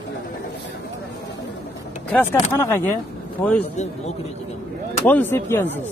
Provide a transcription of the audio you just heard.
Kraskasi qanaqa aka? Foiz Мокрый qilgan. Pol sepgansiz.